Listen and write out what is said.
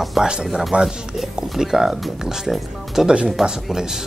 A pasta de gravados é complicado naqueles tempos. Toda a gente passa por isso.